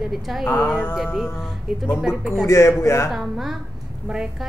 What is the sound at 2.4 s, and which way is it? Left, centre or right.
Speech, left.